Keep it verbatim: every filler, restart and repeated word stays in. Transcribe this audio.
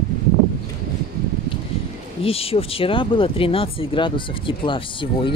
Еще вчера было тринадцать градусов тепла всего.